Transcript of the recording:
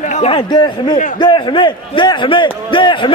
يعني دحمي دحمي دحمي دحمي.